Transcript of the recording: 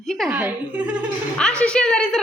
ही काय आहे? अशी शेजारीच.